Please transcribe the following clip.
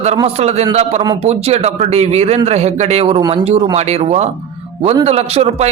ಧರ್ಮಸ್ಥಳದಿಂದ ಪರಮಪೂಜ್ಯ doctor D Veerendra ಹೆಗ್ಗಡೆಯವರು ಮಂಜೂರು ಮಾಡಿರುವ 1 ಲಕ್ಷ ರೂಪಾಯಿ.